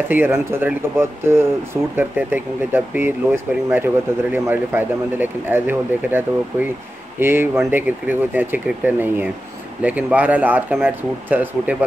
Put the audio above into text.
ऐसे ये रन अजहर अली को बहुत सूट करते थे, क्योंकि जब भी low scoring match होगा तो अजहर अली हमारे लिए फ़ायदेमंद है। लेकिन as a whole देखा जाए तो वो कोई ये one day cricket को इतने अच्छे क्रिकेटर नहीं है। लेकिन बहरहाल आज का मैच सूटेबल।